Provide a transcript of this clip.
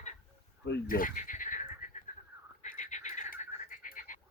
Пойдет.